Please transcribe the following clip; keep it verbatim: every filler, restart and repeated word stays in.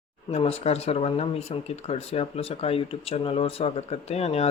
नमस्कार सर्वांना, मी संकेत खडसे आपलं सकाळ यूट्यूब चॅनलवर स्वागत करते आणि आज.